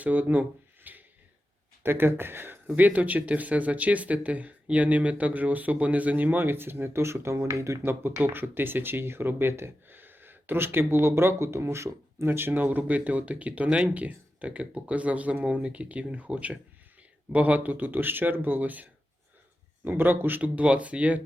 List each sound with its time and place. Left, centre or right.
0.0 s speech: right
0.9 s a sound: right
1.8 s speech: right
2.7 s speech: right
7.8 s speech: right